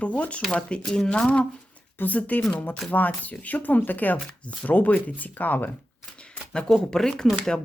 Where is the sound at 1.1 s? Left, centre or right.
Left.